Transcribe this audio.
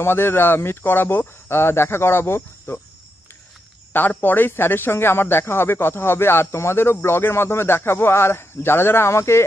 তোমাদের মিট করাবো, দেখা করাবো। তো তারপরেই স্যারের সঙ্গে আমার দেখা হবে, কথা হবে, আর তোমাদেরও ব্লগের মাধ্যমে দেখাবো। আর যারা যারা আমাকে